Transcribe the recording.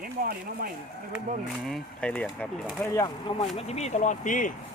เห็นบ่นี่หน่อไม้นี่ให้เพิ่นเบิ่ง ไผ่เลี้ยงครับพี่น้อง ไผ่เลี้ยงหน่อไม้มันสิมีตลอดปี